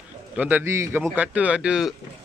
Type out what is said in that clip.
Tuan, tadi kamu kata ada.